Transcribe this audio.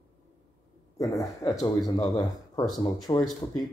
That's always another personal choice for people.